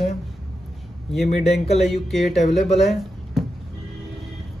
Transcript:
ये mid ankle है, UK 8 available है।